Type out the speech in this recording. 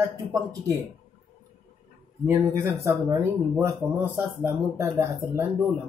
Cupang Cite. Mian mi volas promosas la multa da eksterlando, la.